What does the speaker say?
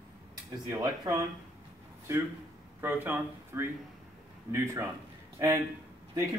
Is the electron, 2, proton, 3, neutron. And they can